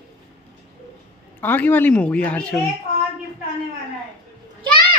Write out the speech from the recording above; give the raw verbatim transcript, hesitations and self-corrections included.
आगे वाली में होगी यार छवि। एक और गिफ्ट आने वाला है। क्या?